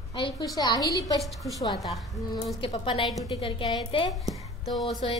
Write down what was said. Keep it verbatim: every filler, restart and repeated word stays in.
आहिल खुश है, आहिल ही फर्स्ट खुश हुआ था। उसके पापा नाइट ड्यूटी करके आए थे तो सोए।